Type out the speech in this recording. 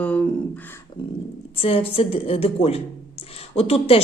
Це все деколь. Отут теж.